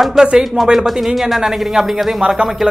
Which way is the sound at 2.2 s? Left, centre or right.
Right.